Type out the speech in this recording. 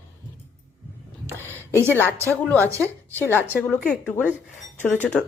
এই যে লাচ্ছাগুলো আছে সেই লাচ্ছাগুলোকে একটু করে ছোট ছোট।